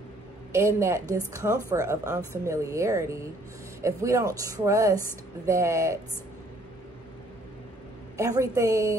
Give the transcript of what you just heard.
in that discomfort of unfamiliarity, if we don't trust that everything